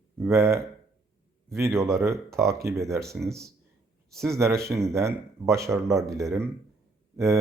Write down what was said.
Ve videoları takip edersiniz. Sizlere şimdiden başarılar dilerim.